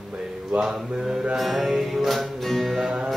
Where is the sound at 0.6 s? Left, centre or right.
Centre.